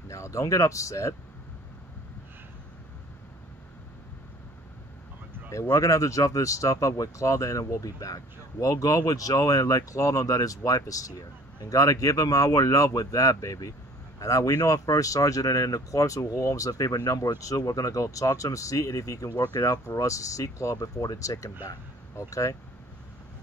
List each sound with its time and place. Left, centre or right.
0.1 s speech: left
5.5 s speech: left
22.1 s speech: left